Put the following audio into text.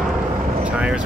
Tires